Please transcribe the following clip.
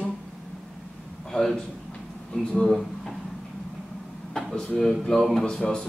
Halt unsere, was wir glauben, was wir aus dem